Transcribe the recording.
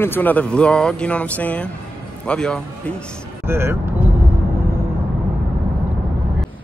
Into another vlog, you know what I'm saying? Love y'all. Peace. The airport.